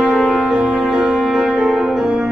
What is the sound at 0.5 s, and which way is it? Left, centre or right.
Music, centre.